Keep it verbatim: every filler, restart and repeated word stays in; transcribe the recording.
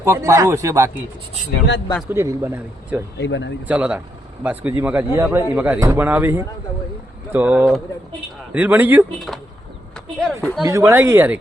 કોક મારું હશે બાકી. બાસ્કુજી રીલ બનાવી. ચલ. એ બનાવી. ચલો તાર બાસ્કુજી મકા જઈએ આપણે, એ મકા રીલ બનાવી છે. તો રીલ બની ગયું, બીજું બનાવી ગઈ યાર એક.